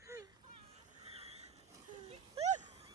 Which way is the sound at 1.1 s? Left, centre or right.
Right.